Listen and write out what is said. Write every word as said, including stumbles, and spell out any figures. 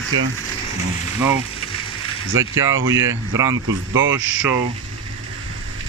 Ну, знов затягує, зранку з дощу.